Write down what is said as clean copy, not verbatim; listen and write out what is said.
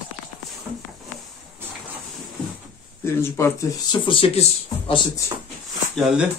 Birinci parti 0,8 asit geldi.